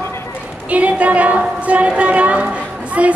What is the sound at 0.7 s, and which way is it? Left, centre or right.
A woman's voice, right.